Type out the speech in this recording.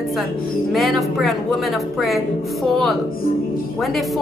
And men of prayer and women of prayer fall. When they fall,